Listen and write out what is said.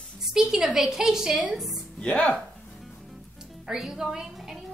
Speaking of vacations. Yeah. Are you going anywhere?